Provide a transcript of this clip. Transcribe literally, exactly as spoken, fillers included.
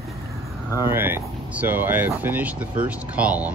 All right, so I have finished the first column.